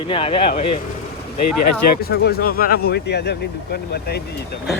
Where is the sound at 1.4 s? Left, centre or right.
Left.